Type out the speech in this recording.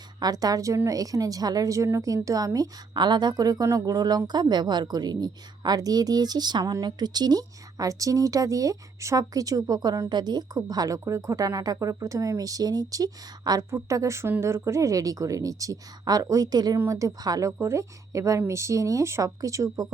আর তার জন্য এখানে ঝালের জন্য কিন্তু আমি আলাদা করে কোনো গুঁড়ো লঙ্কা ব্যবহার করিনি। আর দিয়ে দিয়েছি সামান্য একটু চিনি। আর চিনিটা দিয়ে সব কিছু উপকরণটা দিয়ে খুব ভালো করে ঘোটানাটা করে প্রথমে মিশিয়ে নিচ্ছি। আর পুরটাকে সুন্দর করে রেডি করে নিচ্ছি। আর ওই তেলের মধ্যে ভালো করে এবার মিশিয়ে নিয়ে সব কিছু উপকরণ।